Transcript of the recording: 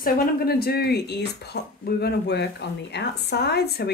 So what I'm going to do is we're going to work on the outside. So we're